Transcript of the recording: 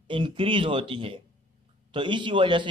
Increase होती है। तो इसी वजह से।